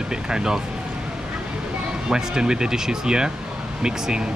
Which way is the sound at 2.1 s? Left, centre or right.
Centre.